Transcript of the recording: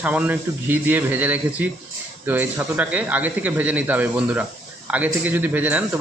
সামান্য একটু ঘি দিয়ে ভেজে রেখেছি। তো এই ছাতুটাকে আগে থেকে ভেজে নিতে হবে বন্ধুরা, আগে থেকে যদি ভেজে নেন তো।